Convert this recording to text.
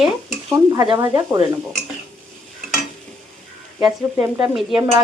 কিছুক্ষণ ভাজা ভাজা করে নেব। গ্যাসের ফ্লেমটা মিডিয়াম।